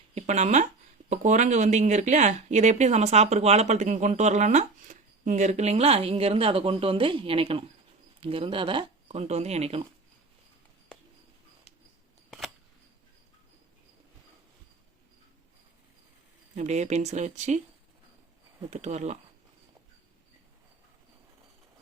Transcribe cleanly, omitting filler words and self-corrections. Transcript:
இப்போ நம்ம குரங்கு வந்து இங்கே இருக்கு இல்லையா, இதை எப்படி நம்ம சாப்பிட்றதுக்கு வாழைப்பழத்துக்கு இங்கே கொண்டு வரலான்னா இங்கே இருக்கு இல்லைங்களா, இங்கேருந்து அதை கொண்டு வந்து இணைக்கணும். இங்கேருந்து அதை கொண்டு வந்து இணைக்கணும். அப்படியே பென்சிலை வச்சு எடுத்துகிட்டு வரலாம்.